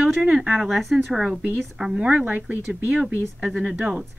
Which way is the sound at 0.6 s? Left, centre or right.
Centre.